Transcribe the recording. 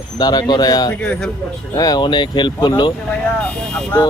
দাঁড়া করায়া, হ্যাঁ, অনেক হেল্প করলো। তো।